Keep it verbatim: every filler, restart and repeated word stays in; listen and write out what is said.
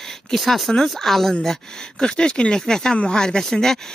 Qisasınız alındı. qırx dörd günlük vətən müharibəsində.